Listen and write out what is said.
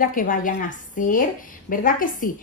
Que vayan a hacer, ¿verdad que sí?